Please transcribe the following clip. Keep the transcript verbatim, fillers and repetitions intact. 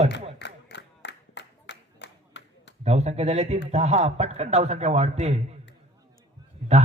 धावसंख्या झाली ती दहा. पटकन धावसंख्या वाढते. दहा.